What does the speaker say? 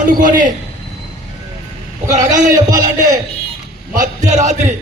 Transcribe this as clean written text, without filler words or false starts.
వండుకొని ఒక రకంగా చెప్పాలంటే మధ్యరాత్రి.